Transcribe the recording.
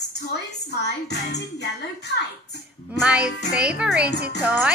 Toy is my red and yellow kite. My favorite toy.